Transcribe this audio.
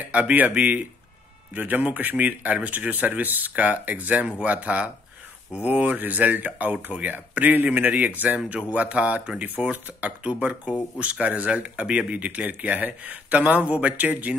अभी अभी जो जम्मू कश्मीर एडमिनिस्ट्रेटिव सर्विस का एग्जाम हुआ था वो रिजल्ट आउट हो गया। प्रीलिमिनरी एग्जाम जो हुआ था 24 अक्टूबर को, उसका रिजल्ट अभी अभी डिक्लेयर किया है। तमाम वो बच्चे जिन